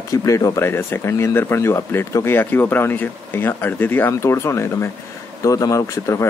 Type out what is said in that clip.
આખી પ્લેટ વપરાય છે. સેકન્ડની અંદર પણ જો આ પ્લેટ તો કંઈ આખી વપરાવાની છે, અહીંયા અડધેથી આમ તોડશો ને તમે તો તમારું ક્ષેત્રફળ.